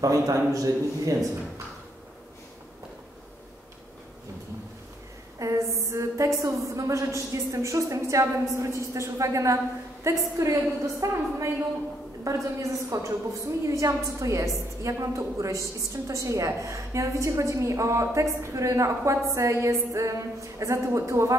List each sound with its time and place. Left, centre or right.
0.0 s a man's voice: right
5.4 s a sound: right
5.8 s a woman's voice: right